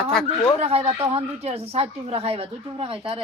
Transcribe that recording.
থাকবো। দুই টুকরা খাইবা, তখন দুইটা আছে, চার টুকরা খাইবা, দুই টুকরা খাইতারে।